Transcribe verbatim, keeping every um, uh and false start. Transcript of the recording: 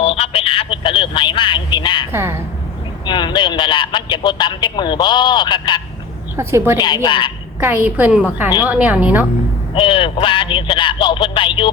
เฮาไปหาเพิ่นก็เริ่มใหม่มาจังซี่นะ ค่ะ อืมเริ่มแล้วล่ะมันจะบ่ตำจักมือบ่คัก เขาสิบ่ได้เลี้ยงไก่เพิ่นบ่ค่ะเนาะแนวนี้เนาะ ๆเออว่าสิสละเว้าเพิ่นไว้อยู่